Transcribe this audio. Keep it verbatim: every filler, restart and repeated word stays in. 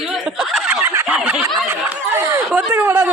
ஒத்துக்கப்படாது.